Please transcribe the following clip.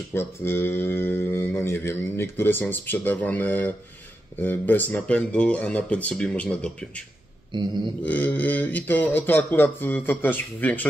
Przykład, no nie wiem, niektóre są sprzedawane bez napędu, a napęd sobie można dopiąć. I to akurat to też w większości.